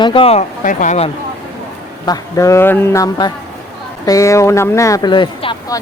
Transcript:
งั้นก็ไปขวาก่อน ไปเดินนำไป เตวนำหน้าไปเลย จับก่อน